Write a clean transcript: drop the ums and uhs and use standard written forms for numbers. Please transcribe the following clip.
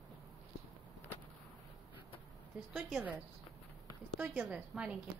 Ты что делаешь? Ты что делаешь, маленький?